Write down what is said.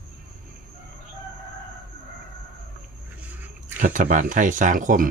รัฐบาลไทยสร้างคม